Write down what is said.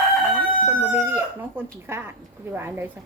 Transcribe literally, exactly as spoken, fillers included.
เนาะคนบ่มีเวียกเนาะคนขี้ข้านคือว่าอันใดซะ